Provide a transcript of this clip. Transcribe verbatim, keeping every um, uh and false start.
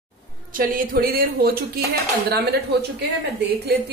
चलिए थोड़ी देर हो चुकी है, पंद्रह मिनट हो चुके हैं, मैं देख लेती।